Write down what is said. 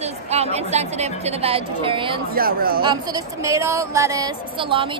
Is insensitive to the vegetarians. Yeah, real. So there's tomato, lettuce, salami.